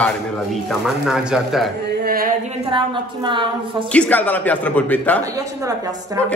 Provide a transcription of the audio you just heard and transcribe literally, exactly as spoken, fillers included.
Nella vita, mannaggia a te. Eh, diventerà un'ottima fast Chi scalda la piastra, polpetta? Io accendo la piastra. Ok.